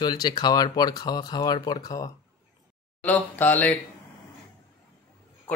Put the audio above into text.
চলছে খাওয়ার পর খাওয়া, খাওয়ার পর খাওয়া। চলো তাহলে।